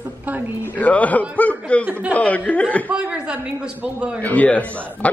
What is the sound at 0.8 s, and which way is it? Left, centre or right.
A woman's voice, centre.